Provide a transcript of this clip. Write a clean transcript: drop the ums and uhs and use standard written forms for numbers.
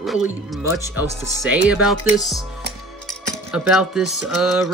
Really much else to say about this.